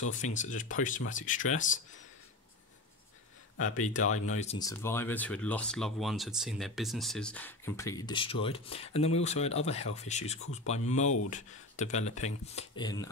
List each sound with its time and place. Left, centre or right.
0.1 s speech: left
4.0 s speech: left
4.4 s speech: centre